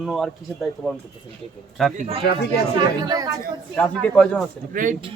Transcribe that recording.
আর কিসের দায়িত্ব পালন করতেছেন কে কে? ট্রাফিকে কয়জন আছেন?